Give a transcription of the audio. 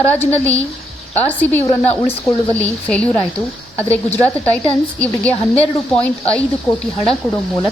ಹರಾಜಿನಲ್ಲಿ RCB ಇವರನ್ನು ಉಳಿಸಿಕೊಳ್ಳುವಲ್ಲಿ failure ಆಯಿತು. ಆದರೆ ಗುಜರಾತ್ ಟೈಟನ್ಸ್ ಇವರಿಗೆ 12.5 ಕೋಟಿ ಹಣ ಕೊಡೋ ಮೂಲಕ.